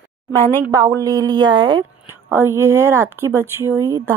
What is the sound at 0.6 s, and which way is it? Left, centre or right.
Speech, centre.